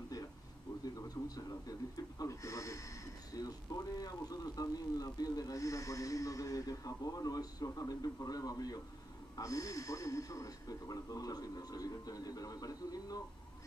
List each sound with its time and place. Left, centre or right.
0.9 s a man's voice: left